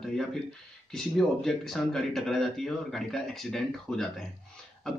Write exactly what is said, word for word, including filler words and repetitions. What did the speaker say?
है या फिर किसी भी ऑब्जेक्ट के साथ गाड़ी टकरा जाती है और गाड़ी का एक्सीडेंट हो जाता है। अब।